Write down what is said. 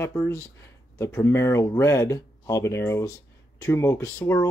Peppers, the Primero Red habaneros, 2 Mocha Swirls.